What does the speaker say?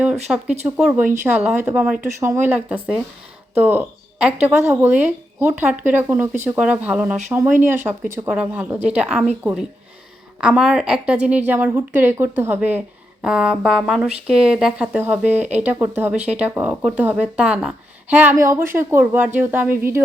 সব কিছু করবো ইনশাআল্লাহ, হয়তো আমার একটু সময় লাগতেছে। তো একটা কথা বলি, হুটহাট করে কোনো কিছু করা ভালো না, সময় নিয়ে সব কিছু করা ভালো, যেটা আমি করি। আমার একটা জিনিস যে আমার হুট করে করতে হবে বা মানুষকে দেখাতে হবে, এটা করতে হবে সেটা করতে হবে তা না। হ্যাঁ, আমি অবশ্যই করবো। আর যেহেতু আমি ভিডিও